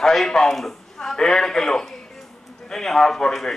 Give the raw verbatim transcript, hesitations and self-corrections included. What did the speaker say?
ढाई पाउंड, डेढ़ किलो, नहीं नहीं, half body weight.